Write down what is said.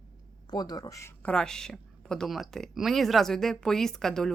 Подорож. Краще подумати. Мені зразу йде поїздка до.